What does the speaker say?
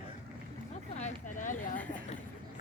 That's what I said earlier. I was like,